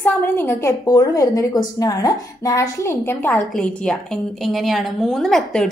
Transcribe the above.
എക്സാമിന് നിങ്ങൾക്ക് എപ്പോഴും വരുന്നൊരു ക്വസ്റ്റ്യൻ ആണ് national income calculate ചെയ്യുക എങ്ങനെയാണ്. മൂന്ന് മെത്തേഡ്സ്.